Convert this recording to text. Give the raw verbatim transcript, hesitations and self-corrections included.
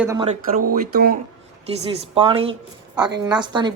તમારે કરવું હોય તો. This is પાણી. આ કંઈક નાસ્તાની.